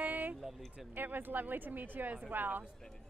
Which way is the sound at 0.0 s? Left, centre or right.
Right.